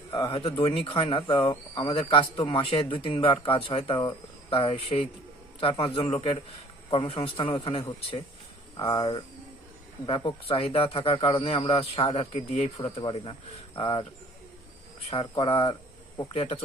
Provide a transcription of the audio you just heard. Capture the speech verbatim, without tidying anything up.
হয়তো দৈনিক হয় না, তো আমাদের কাজ তো মাসে দুই তিনবার কাজ হয়, তো তাই সেই চার পাঁচজন লোকের কর্মসংস্থানও এখানে হচ্ছে। আর ব্যাপক চাহিদা থাকার কারণে আমরা সার আর কি দিয়েই ফুরাতে পারি না। আর সার করার প্রক্রিয়াটা।